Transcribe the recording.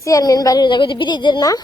Chairman বাড়ির জায়গায় ব্রিজের না।